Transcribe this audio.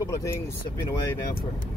Couple of things. I've been away now for